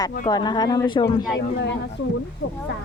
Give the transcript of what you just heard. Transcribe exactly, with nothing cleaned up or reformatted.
ก่อนนะคะท่านผู้ชม เต็มเลยนะคะศูนย์หกสาม